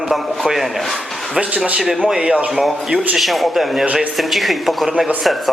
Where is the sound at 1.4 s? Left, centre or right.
Right.